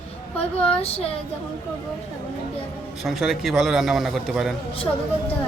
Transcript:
হইব, সে যখন করবো সেখন বিয়ে করবো। সংসারে কি ভালো রান্না বান্না করতে পারেন? সবই করতে পারি।